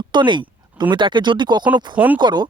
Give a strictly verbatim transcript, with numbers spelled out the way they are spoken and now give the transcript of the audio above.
নেই। তুমি তাকে যদি কখনো ফোন করো।